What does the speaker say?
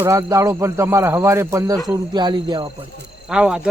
રાત દાડો, પણ તમારે સવારે 1500 રૂપિયા આલી દેવા પડશે. હા, વાંધો.